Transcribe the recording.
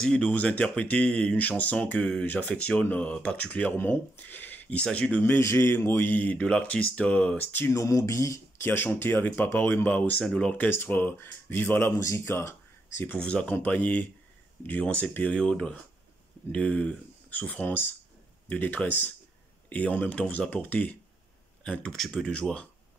De vous interpréter une chanson que j'affectionne particulièrement. Il s'agit de Meje Ngoyi de l'artiste Stino Mubi qui a chanté avec Papa Wemba au sein de l'orchestre Viva la Musica. C'est pour vous accompagner durant cette période de souffrance, de détresse et en même temps vous apporter un tout petit peu de joie.